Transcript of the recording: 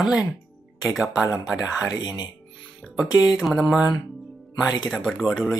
Online Kega Palem pada hari ini. Oke teman-teman, mari kita berdoa dulu.